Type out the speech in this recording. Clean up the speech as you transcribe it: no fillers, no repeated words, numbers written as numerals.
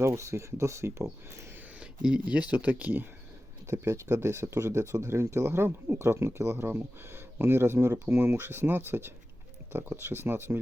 Усіх досипав. І є отакі Т5К10, теж 900 гривень кілограм, ну, кратно кілограму. Вони розміри, по-моєму, 16. Так от 16.